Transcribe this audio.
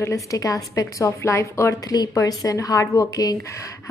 Materialistic aspects of life, earthly person, hardworking,